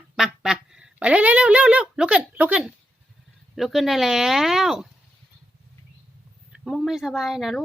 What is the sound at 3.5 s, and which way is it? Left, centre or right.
Speech, centre.